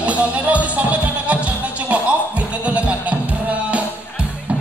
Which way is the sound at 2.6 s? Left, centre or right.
Right.